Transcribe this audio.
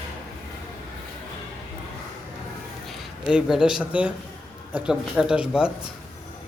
এই বেডের সাথে একটা অ্যাটাচ বাথ।